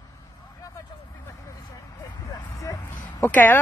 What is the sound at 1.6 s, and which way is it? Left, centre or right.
Vehicle, left.